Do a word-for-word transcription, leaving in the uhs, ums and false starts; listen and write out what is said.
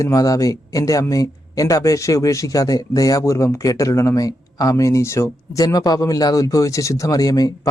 മാതാവേ, എന്റെ അമ്മേ, എന്റെ അപേക്ഷയെ ഉപേക്ഷിക്കാതെ ദയാപൂർവം കേട്ടരുളണമേ. ആമേൻ. ഈശോ. ജന്മപാപമില്ലാതെ ഉത്ഭവിച്ച ശുദ്ധമറിയമേ.